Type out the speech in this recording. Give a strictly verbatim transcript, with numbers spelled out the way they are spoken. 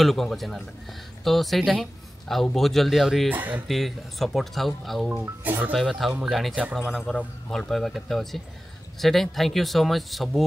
ଲୋକଙ୍କ ଚ୍ୟାନେଲରେ। ତ ସେଇଟା ହିଁ। ଆଉ ବହୁତ ଜଲ୍ଦି ଆହୁରି ଏମିତି ସପୋର୍ଟ ଥାଉ ଆଉ ଭଲ ପାଇବା ଥାଉ। ମୁଁ ଜାଣିଛି ଆପଣମାନଙ୍କର ଭଲ ପାଇବା କେତେ ଅଛି। ସେଇଟା ହିଁ। Thank you so much ସବୁ।